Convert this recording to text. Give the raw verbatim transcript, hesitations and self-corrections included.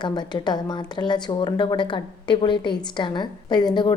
പറ്റും കേട്ടോ. അത് മാത്രമല്ല ചോറിന്റെ കൂടെ അടിപൊളി ടേസ്റ്റാണ്. അപ്പോൾ ഇതിന്റെ കൂടെ.